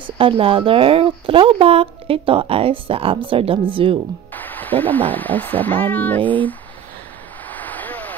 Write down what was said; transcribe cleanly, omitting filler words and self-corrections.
Another throwback. Ito ay sa Amsterdam Zoo. Ito naman ay sa man-made.